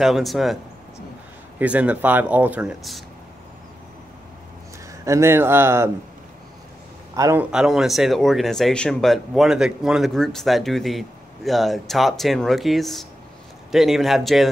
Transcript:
Telvin Smith. He's in the 5 alternates. And then I don't want to say the organization, but one of the groups that do the top 10 rookies didn't even have Jalen.